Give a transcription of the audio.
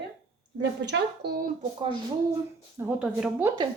Для початку покажу готові роботи.